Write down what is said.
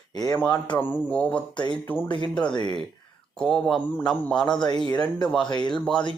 ஏமாற்றம் கோபத்தை தூண்டுகின்றது. கோபம் நம் மனதை இரண்டு வகையில் பாதிக்கிறது.